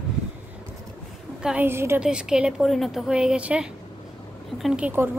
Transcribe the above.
Guys, এটা তো স্কেলে পরিণত হয়ে গেছে। এখন কি করব?